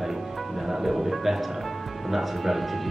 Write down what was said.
that little bit better, and that's a relatively